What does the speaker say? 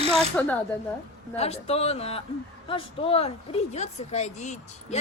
Ну а что надо, на? Надо. А что на? А что? Придется ходить. Я